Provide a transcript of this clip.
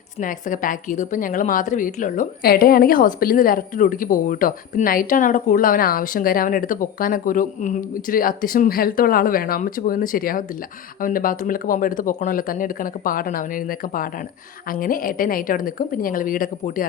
സ്നാക്സൊക്കെ pack ചെയ്തു. ഇപ്പം ഞങ്ങൾ മാത്രമേ വീട്ടിലുള്ളൂ. ഏട്ടയാണെങ്കിൽ ഹോസ്പിറ്റലിൽ നിന്ന് ഡയറക്റ്റ് ഡ്യൂട്ടിക്ക് പോകും കേട്ടോ. പിന്നെ നൈറ്റാണ് അവിടെ കൂടുതൽ അവന് ആവശ്യം. കാര്യം അവനെടുത്ത് പൊക്കാനൊക്കെ ഒരു ഇച്ചിരി അത്യാവശ്യം ഹെൽത്തുള്ള ആൾ വേണം. അമ്മച്ചി പോയൊന്നും ശരിയാവത്തില്ല. അവന്റെ ബാത്റൂമിലൊക്കെ പോകുമ്പോൾ എടുത്ത് പൊക്കണമല്ലോ, തന്നെ എടുക്കാനൊക്കെ പാടാണ്, അവൻ എഴുന്നേക്കാൻ പാടാണ്. അങ്ങനെ ഏട്ടൻ നൈറ്റ് അവിടെ നിൽക്കും. പിന്നെ ഞങ്ങൾ വീടൊക്കെ പൂട്ടി.